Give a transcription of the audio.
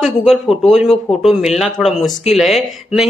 Google photos में photo मिलना थोड़ा मुश्किल है, नहीं।